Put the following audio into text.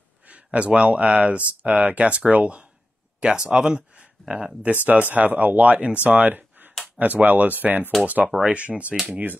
as well as a gas grill, gas oven. This does have a light inside, as well as fan forced operation, so you can use it.